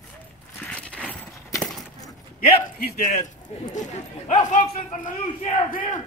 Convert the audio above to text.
Yep, he's dead. Well, folks, since I'm the new sheriff here,